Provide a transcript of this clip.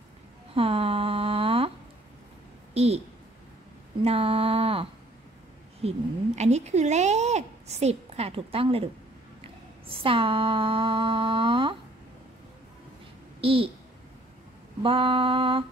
หอ อิ นอ หิน อันนี้คือเลข10ค่ะ ถูกต้องเลยลูก สอ อิ บอ